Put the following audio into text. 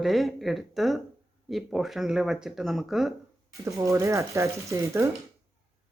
എടുത്ത് ഈ പോർഷനിൽ വച്ചിട്ട് നമുക്ക് ഇതുപോലെ അറ്റാച്ച് ചെയ്ത്.